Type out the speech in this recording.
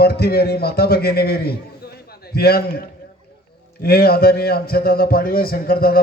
लाभार्थी वेरी, माता भगिनी वेरी, तियान हे आदरणीय आमच्या दादा पाडवी, शंकर दादा.